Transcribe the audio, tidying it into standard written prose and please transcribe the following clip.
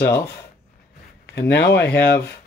And now I have